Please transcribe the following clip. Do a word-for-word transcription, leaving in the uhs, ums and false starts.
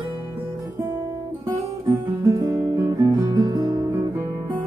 (no speech)